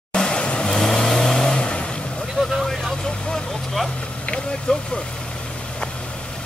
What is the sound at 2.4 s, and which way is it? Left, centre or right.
Vehicle, centre.